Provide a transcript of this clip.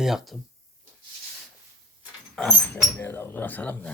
Yaktım. Ah, şöyle de odun atalım da.